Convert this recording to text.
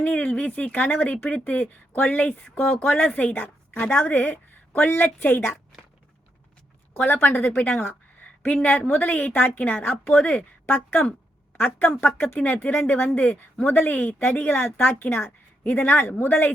தண்ணீரில் வீசி கணவரை பிடித்து கொலை செய்தார். அதாவது கொல்லச் செய்தார். கொலை பண்ணுறதுக்கு போயிட்டாங்களாம். பின்னர் முதலையை தாக்கினார். அப்போது அக்கம் பக்கத்தினர் திரண்டு வந்து முதலையை தடிகளால் தாக்கினார். இதனால் முதலை